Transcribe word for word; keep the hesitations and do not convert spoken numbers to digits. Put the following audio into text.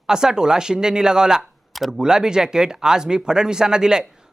असा टोला शिंदेंनी लगावला. तर गुलाबी जॅकेट आज मी फडणवीसांना दिलंय.